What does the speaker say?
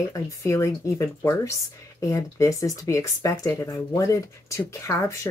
I'm feeling even worse, and this is to be expected, and I wanted to capture